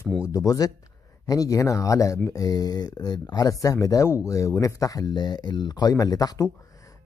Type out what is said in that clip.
Deposit. هنيجي هنا على السهم ده ونفتح القائمة اللي تحته.